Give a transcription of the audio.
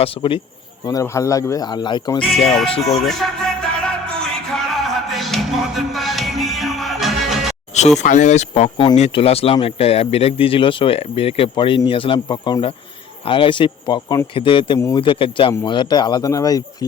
আশা করি তোমাদের ভালো লাগবে, আর like comment share অবশ্যই করবে। So final guys, popcorn নিয়ে চলে আসলাম। একটা ব্রেক দিয়েছিল, সো ব্রেকের পরেই নিয়ে আসলাম পপকর্নটা। আর গাইস, সেই পপকর্ন খেতে খেতে মুভি দেখার যা মজাটা আলাদা না ভাই।